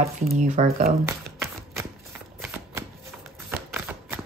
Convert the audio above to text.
For you, Virgo.